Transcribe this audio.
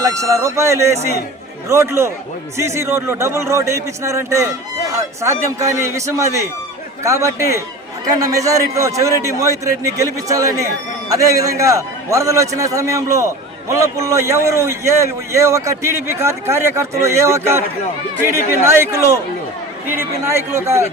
లక్షల రూపాయలు వేసి రోడ్లు, సీసీ రోడ్లు, డబుల్ రోడ్ వేయించినారంటే సాధ్యం కాని విషయం అది. కాబట్టి అఖండ మెజారిటీతో చెవిరెడ్డి మోహిత్ రెడ్డిని గెలిపించాలని, అదేవిధంగా వరదలు వచ్చిన సమయంలో ముల్లపూడిలో ఎవరు ఏ ఒక్క టీడీపీ కార్యకర్తలు, ఏ ఒక్క టీడీపీ నాయకులు.